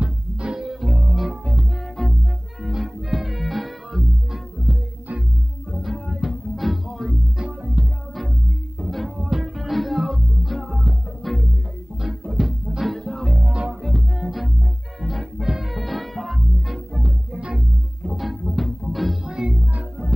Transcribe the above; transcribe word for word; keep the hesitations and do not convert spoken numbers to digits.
They war until the basic human rights are equally guaranteed to all without regard to race. Gender war. Green and